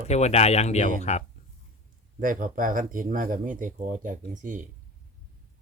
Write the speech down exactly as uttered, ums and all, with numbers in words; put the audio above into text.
เทวดาอย่างเดียวครับ ได้ผ้าป่าคันถินมาก็มีแต่ขอจากจังซี่